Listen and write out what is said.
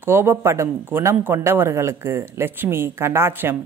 கோபப்படும் குணம் கொண்டவர்களுக்கு லட்சுமி கடாட்சம்.